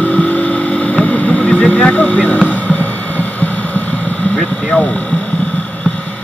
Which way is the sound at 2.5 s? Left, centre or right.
Left.